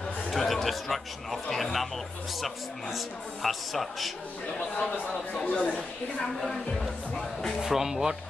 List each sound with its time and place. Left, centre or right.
0.4 s speech: centre
3.4 s speech: centre
5.4 s speech: left
7.6 s speech: centre